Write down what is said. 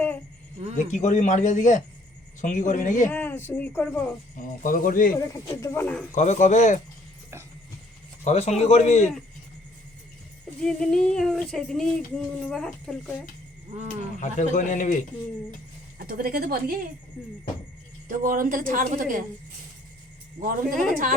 যে কি করবি, মারবি এদিকে সঙ্গী করবি নাকি? হ্যাঁ, সঙ্গী করবো। ও, কবে করবি? করে খেতে দেবো না। কবে কবে কবে সঙ্গী করবি? যেদিনই হবে সেদিনই নেবো হাত ফেল করে। হাত ফেল করে নিয়ে নিবি। আর তোকে রেখে দেবো নাকি? তো গরম তেলে ছাড়বো তোকে, গরম তেলে ছাড়।